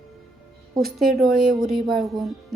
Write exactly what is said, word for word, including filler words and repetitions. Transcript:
पुसते डोळे उरी बाळगून.